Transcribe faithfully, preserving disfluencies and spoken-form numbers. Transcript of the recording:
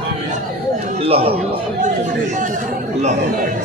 अल्लाह अल्लाह।